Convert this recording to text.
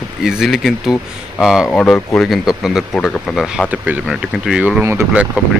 Easily কিন্তু order করে কিন্তু আপনাদের প্রোডাক্ট আপনাদের হাতে পেয়ে যাবেন। এটা কিন্তু ইয়েলোর মধ্যে ব্ল্যাক কম্বিনেশন।